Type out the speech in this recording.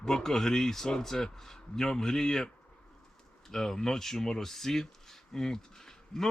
Бокогрій, сонце днем гріє, ночі морозці. От. Ну,